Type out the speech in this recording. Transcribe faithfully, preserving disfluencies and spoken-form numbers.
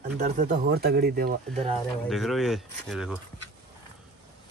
अंदर से तो और तगड़ी दरार है भाई। देख रहे हो ये ये देखो।